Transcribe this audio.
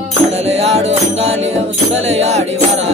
சுடலையாடு அங்காளி அவ சுடலையாடி வரா.